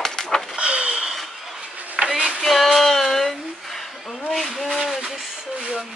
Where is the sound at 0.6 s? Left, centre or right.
Right.